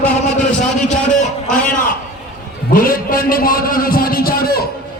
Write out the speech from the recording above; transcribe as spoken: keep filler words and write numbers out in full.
బహుమతులు సాధించాడు. ఆయన బుల్లెట్ బండి బహుమతులు సాధించాడు.